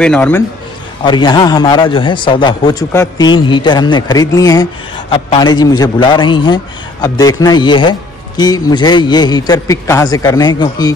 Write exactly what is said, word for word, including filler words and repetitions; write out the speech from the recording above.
Norman, और यहाँ हमारा जो है सौदा हो चुका, तीन हीटर हमने खरीद लिए हैं। अब पांडे जी मुझे बुला रही हैं। अब देखना ये है कि मुझे ये हीटर पिक कहाँ से करने हैं, क्योंकि।